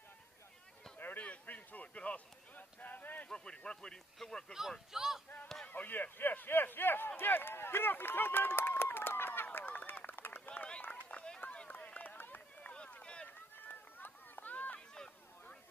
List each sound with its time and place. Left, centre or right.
0.9 s a sound: left
3.3 s a sound: centre
4.2 s speech: centre
4.6 s speech: centre
5.7 s speech: left
7.2 s run: left
10.8 s run: left
12.6 s run: left
13.6 s run: left